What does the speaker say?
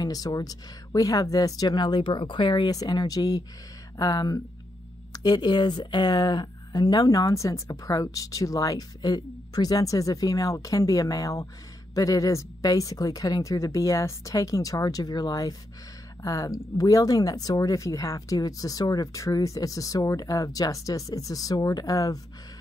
Of Swords. We have this Gemini, Libra, Aquarius energy. It is a no-nonsense approach to life. It presents as a female, can be a male, but it is basically cutting through the BS, taking charge of your life, wielding that sword if you have to. It's a sword of truth. It's a sword of justice. It's a sword of